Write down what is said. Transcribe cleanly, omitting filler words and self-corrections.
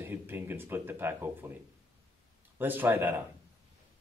Hit pink and split the pack, hopefully. Let's try that out.